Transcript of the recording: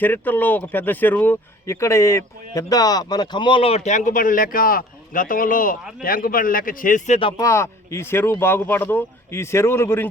చరిత్రలో ఒక పెద్ద చెరువు. ఇక్కడ పెద్ద మన ఖమ్మంలో ట్యాంకు బండ్ లేక, గతంలో ట్యాంకు బండ్ లేక చేస్తే తప్ప ఈ చెరువు బాగుపడదు. ఈ చెరువును గురించి.